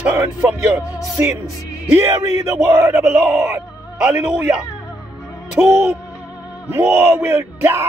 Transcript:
Turn from your sins. Hear ye the word of the Lord. Hallelujah. Two more will die.